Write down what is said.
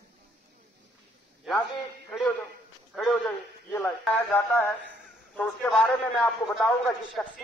यहाँ से खड़े हो जाओ, खड़े हो जाइए। ये लाइन आया जाता है तो उसके बारे में मैं आपको बताऊंगा जिस शख्सियत।